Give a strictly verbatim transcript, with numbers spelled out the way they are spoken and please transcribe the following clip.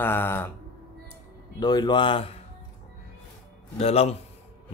Là đôi loa Denon.